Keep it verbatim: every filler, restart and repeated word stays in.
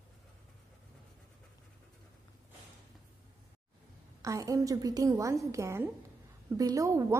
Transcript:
I am repeating once again, below one.